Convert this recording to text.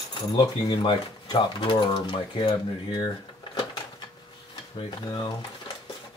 I'm looking in my top drawer of my cabinet here right now.